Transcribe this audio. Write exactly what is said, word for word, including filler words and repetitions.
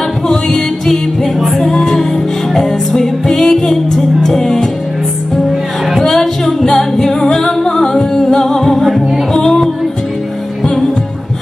I pull you deep inside as we begin to dance. But you're not here, I'm all alone. Mm.